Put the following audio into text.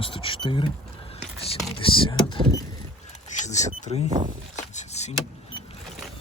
94, 70, 63, 77.